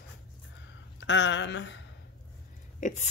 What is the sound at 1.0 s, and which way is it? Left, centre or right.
Speech, left.